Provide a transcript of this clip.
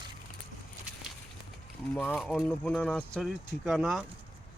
মা অন্নপূর্ণা নার্সারির ঠিকানা।